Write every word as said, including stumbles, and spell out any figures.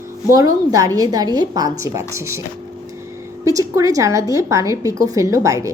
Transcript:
বরং দাঁড়িয়ে দাঁড়িয়ে পান চিবাচ্ছে সে। পিচিক করে জানলা দিয়ে পানের পিকো ফেলল বাইরে।